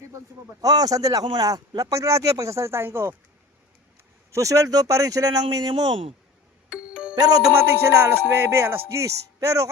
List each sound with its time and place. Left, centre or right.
0.6 s speech: right
4.3 s speech: right
6.7 s music: centre
7.5 s speech: right